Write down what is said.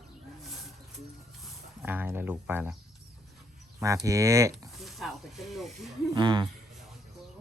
อายแล้วลูกไปแล้ว มาพี่ ข่าวก็จะลุก อืม